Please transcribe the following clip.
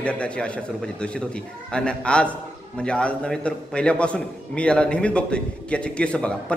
विद्यार्थ्याची अशा स्वरूपाची दहशत होती. आणि आज म्हणजे आज नव्हे तर पहिल्यापासून मी याला नेहमीच बघतोय की याचे केस बघा.